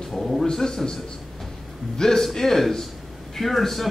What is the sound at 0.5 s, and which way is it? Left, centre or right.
Speech, centre.